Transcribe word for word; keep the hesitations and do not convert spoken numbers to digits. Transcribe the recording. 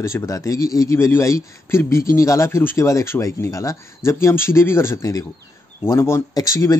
तरह से बताते हैं कि ए की वैल्यू आई, फिर बी की निकाला, फिर उसके बाद एक्स वाई की निकाला, जबकि हम सीधे भी कर सकते हैं। देखो one upon x की वैल्यू।